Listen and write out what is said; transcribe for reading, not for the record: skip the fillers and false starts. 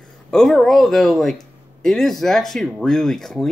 Overall, though, like, it is actually really clean.